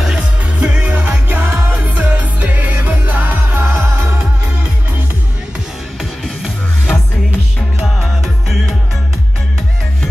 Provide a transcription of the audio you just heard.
Für ein ganzes Leben lang. Was ich gerade fühl.